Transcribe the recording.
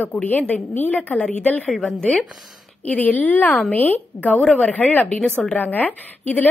கூடிய இந்த நீல கலர் இதழ்கள் வந்து இது எல்லாமே கௌரவர்கள் அப்படின்னு சொல்றாங்க. இதுல.